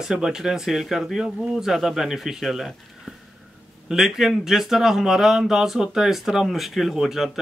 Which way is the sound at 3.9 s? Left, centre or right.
Centre.